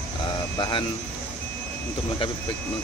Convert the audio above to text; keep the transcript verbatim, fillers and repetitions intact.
Uh, bahan untuk melengkapi.